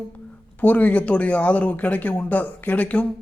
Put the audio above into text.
பூர்வீகத்துடைய ஆதரவு கிடைக்கும்.